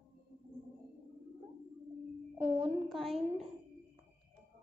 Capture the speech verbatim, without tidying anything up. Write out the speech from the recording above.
Own kind.